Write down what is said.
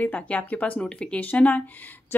ताकि आपके पास नोटिफिकेशन आए।